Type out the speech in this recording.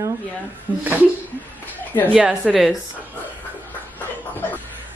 Yeah. Okay. Yes. Yes, it is.